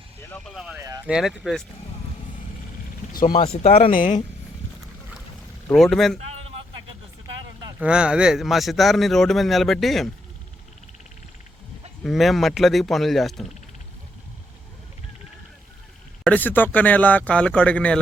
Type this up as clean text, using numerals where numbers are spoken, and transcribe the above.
నేనే తిప్పేస్తా. సో మా సితారని రోడ్డు మీద, అదే మా సితారని రోడ్డు మీద నిలబెట్టి మేము మట్టిలో దిగి పనులు చేస్తాం. అడిసి తొక్క నేల, కాలు కడుగు నేల.